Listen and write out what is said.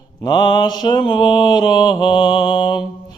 Нашим ворогам.